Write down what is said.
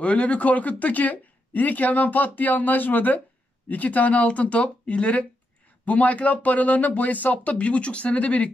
Öyle bir korkuttu ki iyi ki hemen pat diye anlaşmadı. İki tane altın top ileri. Bu MyClub paralarını bu hesapta 1,5 senede biriktirdim.